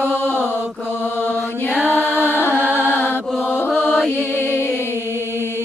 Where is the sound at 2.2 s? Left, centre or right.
Right.